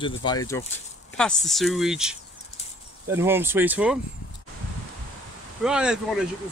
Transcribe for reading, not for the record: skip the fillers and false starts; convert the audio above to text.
Under the viaduct, past the sewage, then home sweet home. Right everyone, as you can